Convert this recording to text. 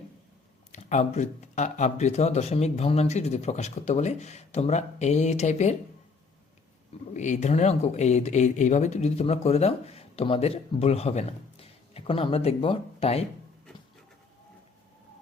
আবৃত দশমিক ভগ্নাংশে যদি প্রকাশ করতে বলে, তোমরা এই টাইপের এই ধরনের অঙ্ক এইভাবে যদি তোমরা করে দাও, তোমাদের ভুল হবে না। এখন আমরা দেখব টাইপ।